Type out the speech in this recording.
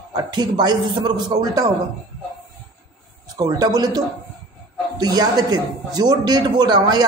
और ठीक 22 दिसंबर को उसका उल्टा होगा। उसका उल्टा बोले तो याद रखिए जो डेट बोल रहा हूँ।